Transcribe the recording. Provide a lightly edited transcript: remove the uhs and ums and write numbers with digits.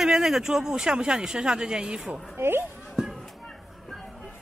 那边那个桌布像不像你身上这件衣服？哎。